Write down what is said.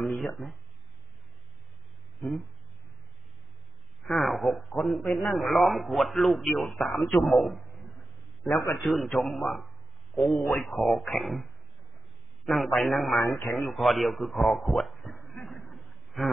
มีเยอะไหม5-6 คนไปนั่งล้อมขวดลูกเดียว3 ชั่วโมง แล้วก็ชื่นชมว่าโอ้ยคอแข็ง นั่งไปนั่งมาแข็งอยู่คอเดียวคือคอขวด